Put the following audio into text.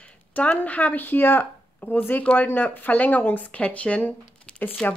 Dann habe ich hier roségoldene Verlängerungskettchen. Ist ja